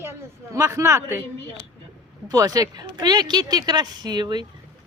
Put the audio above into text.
Мохнатий. Боже, який ти красивий.